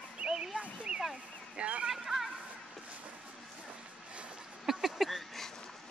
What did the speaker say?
Reaction time. Yeah.